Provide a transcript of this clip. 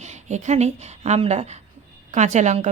এখানে আমরা কাঁচা লঙ্কা।